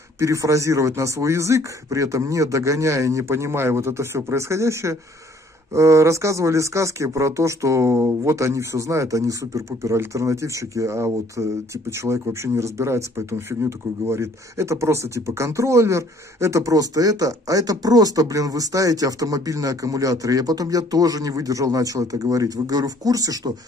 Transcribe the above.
Перефразировать на свой язык, при этом не догоняя, не понимая вот это все происходящее, рассказывали сказки про то, что вот они все знают, они супер-пупер альтернативщики, а вот типа человек вообще не разбирается, поэтому фигню такую говорит. Это просто типа контроллер, это просто это, а это просто, блин, вы ставите автомобильный аккумулятор. И потом я тоже не выдержал, начал это говорить. Вы, говорю, в курсе, что